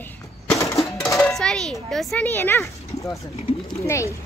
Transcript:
Sorry, dosa नहीं है ना? डोसा नहीं।